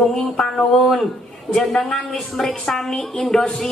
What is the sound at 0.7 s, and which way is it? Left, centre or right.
Speech, centre.